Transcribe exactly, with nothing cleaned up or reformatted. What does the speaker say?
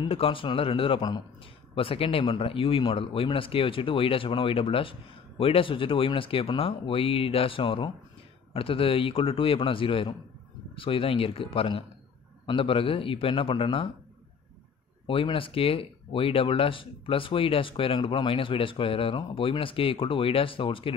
ரெண்டு கான்ஸ்டன்ட்னால ரெண்டு தடவை பண்ணணும். இப்போ செகண்ட் டைம் பண்ணுறேன். U V model, y minus k வச்சுட்டு ஒய் டேஷ் பண்ணால் Y double dash, Y dash வச்சுட்டு Y minus K பண்ணால் ஒய் டேஷும் வரும். அடுத்தது equal to two ஏ பண்ணால் ஜீரோ ஆயிரும். ஸோ இதுதான் இங்கே இருக்குது பாருங்கள். வந்த பிறகு இப்போ என்ன பண்ணுறேன்னா, y minus k y double dash plus y dash square அங்கிட்டு போனால் minus Y dash square வரும். அப்போ y minus k equal to y dash whole square.